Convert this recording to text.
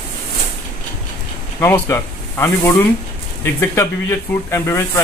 নমস্কার, আমি Varun, এক্সেক্টা BBZ food and beverage.